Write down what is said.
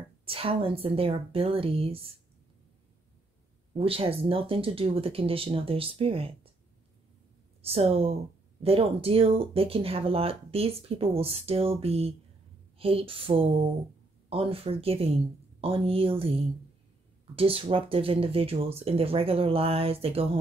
Talents and their abilities, which has nothing to do with the condition of their spirit. So they don't deal, they can have a lot. These people will still be hateful, unforgiving, unyielding, disruptive individuals in their regular lives. They go home.